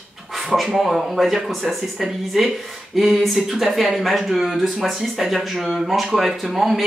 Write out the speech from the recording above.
Donc franchement, on va dire que c'est assez stabilisé et c'est tout à fait à l'image de ce mois-ci, c'est-à-dire que je mange correctement, mais